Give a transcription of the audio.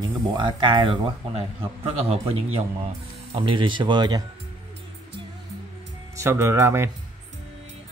Những cái bộ Akai rồi các bác, con này hợp rất là hợp với những dòng âm ly receiver nha. Sau Ramen.